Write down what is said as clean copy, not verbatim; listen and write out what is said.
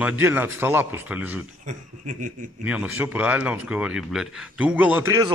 Отдельно от стола просто лежит. Не, ну все правильно он говорит, блядь. Ты угол отрезал?